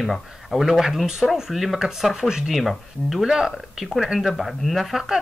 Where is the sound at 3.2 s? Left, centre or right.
Centre.